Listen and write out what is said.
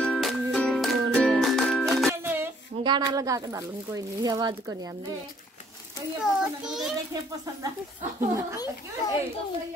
गाना लगा के डालूंगी, कोई नहीं, आवाज को नहीं आती है। तो ये पसंद है, मुझे देखे पसंद है।